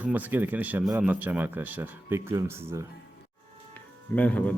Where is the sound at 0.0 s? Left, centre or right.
Centre.